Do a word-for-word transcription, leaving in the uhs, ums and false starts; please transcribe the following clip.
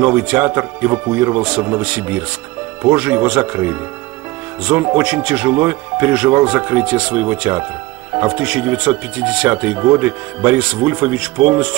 Новый театр эвакуировался в Новосибирск. Позже его закрыли. Зон очень тяжело переживал закрытие своего театра. А в тысяча девятьсот пятидесятые годы Борис Вульфович полностью